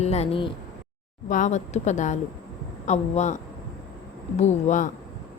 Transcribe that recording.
తెల్లని. వావత్తు పదాలు: అవ్వ, బువ్వ.